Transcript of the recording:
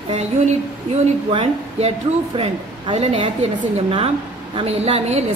Unit 1, a true friend. அதில் நேற்று என்ன செஞ்சோம்னா நம்ம எல்லாமே.